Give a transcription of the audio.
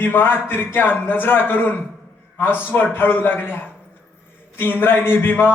भीमा तिरक्या नजरा करून आसव ठाळू लागल्या. ती इंद्रायणी भीमा.